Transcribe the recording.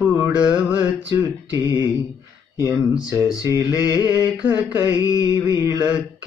പുടവ ചുറ്റി എൻ ശശിലേഖ കൈവിളക്കിൽ.